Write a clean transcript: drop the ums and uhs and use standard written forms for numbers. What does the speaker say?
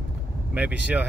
Maybe she'll